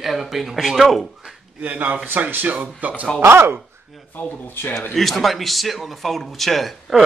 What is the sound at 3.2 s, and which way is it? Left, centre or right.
Speech, right.